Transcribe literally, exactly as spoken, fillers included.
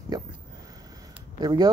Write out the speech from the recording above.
Yep. There we go.